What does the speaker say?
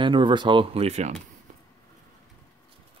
And a reverse holo Leafeon.